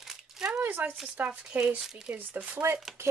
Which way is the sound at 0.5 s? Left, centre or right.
Right.